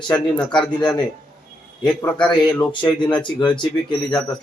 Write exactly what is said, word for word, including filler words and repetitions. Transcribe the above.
अध्यक्षांनी नकार दिल्याने एक प्रकारे लोकशाही दिनाची गळचेपी केली जात.